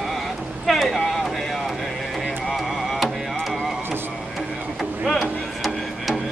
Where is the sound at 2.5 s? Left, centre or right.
Centre.